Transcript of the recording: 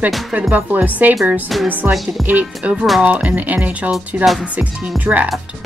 For the Buffalo Sabres, he was selected 8th overall in the NHL 2016 draft.